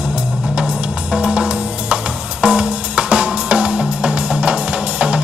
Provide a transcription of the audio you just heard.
(no speech)